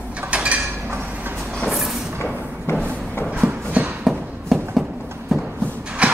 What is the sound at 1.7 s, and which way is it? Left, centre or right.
Vehicle, centre.